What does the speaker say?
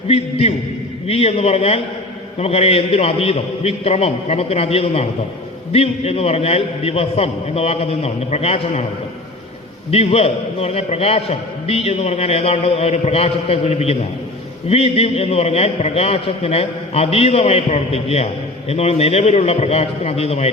വിദ്യു, V എന്ന് പറഞ്ഞാൽ നമുക്കറിയാം എന്തിനും അതീതം, വിക്രമം ക്രമത്തിന് അതീതം എന്നാണ് അർത്ഥം. ദിവ് എന്ന് പറഞ്ഞാൽ ദിവസം എന്ന വാക്കതിൽ നിന്നാണ്, പ്രകാശം എന്നാണ് അർത്ഥം. ദിവ് എന്ന് പറഞ്ഞാൽ പ്രകാശം, ദ എന്ന് പറഞ്ഞാൽ ഏതാണ്ട് ഒരു പ്രകാശത്തെ സൂചിപ്പിക്കുന്നതാണ്. വി ദിവ് എന്ന് പറഞ്ഞാൽ പ്രകാശത്തിന് അതീതമായി പ്രവർത്തിക്കുക എന്ന് പറഞ്ഞാൽ നിലവിലുള്ള പ്രകാശത്തിന് അതീതമായി.